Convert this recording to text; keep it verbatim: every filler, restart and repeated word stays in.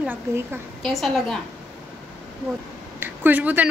लग गई का। कैसा लगा? वो खुशबू तो।